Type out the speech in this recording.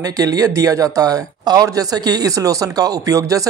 के लिए दिया जाता है। और जैसे कि इस लोशन का उपयोग जैसे।